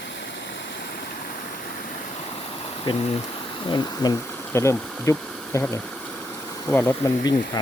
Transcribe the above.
เป็น มันจะเริ่มยุบนะครับเนี่ย เพราะว่ารถมันวิ่งผ่าน